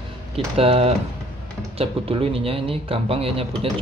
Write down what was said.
Kita cabut dulu ininya, ini gampang ya nyabutnya.